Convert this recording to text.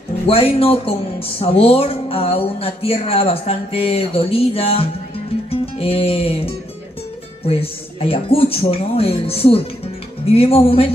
Un huayno con sabor a una tierra bastante dolida, pues Ayacucho, ¿no? El sur. Vivimos momentos.